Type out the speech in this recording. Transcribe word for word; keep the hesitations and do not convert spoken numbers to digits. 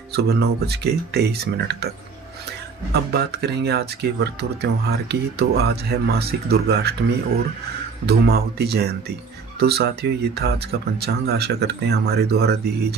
सुबह नौ बज के तेईस मिनट तक। अब बात करेंगे आज के व्रत और त्यौहार की। तो आज है मासिक दुर्गाष्टमी और धूमावती जयंती। तो साथियों, ये था आज का पंचांग। आशा करते हैं हमारे द्वारा दी गई।